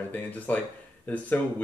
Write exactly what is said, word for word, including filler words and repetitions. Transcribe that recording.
Everything. It's just like it's so.